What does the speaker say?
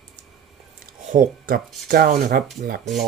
6 กับ 9 นะครับ หลักร้อย